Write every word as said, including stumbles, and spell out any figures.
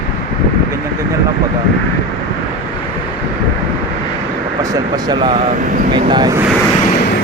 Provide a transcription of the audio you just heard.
Ganyan-ganyan lang baga. Papasyal-pasyal lang may time.